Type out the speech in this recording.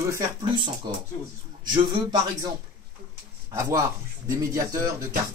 Veux faire plus encore. Je veux, par exemple, avoir des médiateurs de quartier.